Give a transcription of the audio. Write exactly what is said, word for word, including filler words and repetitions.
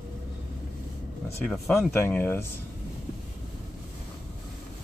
Now see, the fun thing is,